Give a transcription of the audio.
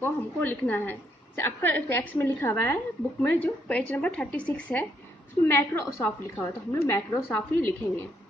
को हमको लिखना है। आपका टेक्स्ट में लिखा हुआ है, बुक में जो पेज नंबर 36 है उसमें माइक्रोसॉफ्ट लिखा हुआ है, तो हम लोग माइक्रोसॉफ्ट ही लिखेंगे।